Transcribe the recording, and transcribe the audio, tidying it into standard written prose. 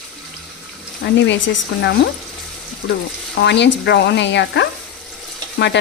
అన్నీ వేసేసుకున్నాము. ఇప్పుడు onions brown అయ్యాక మటన్.